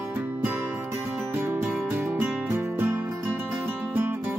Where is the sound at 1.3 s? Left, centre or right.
Right.